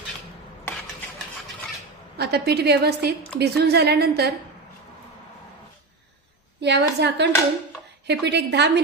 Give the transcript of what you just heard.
आता पीठ व्यवस्थित भिजून झाल्यानंतर यावर झाकण ठेवून हे पीठ एक 10 मिनिट.